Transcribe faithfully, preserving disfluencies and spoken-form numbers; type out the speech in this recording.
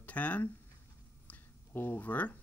ten over.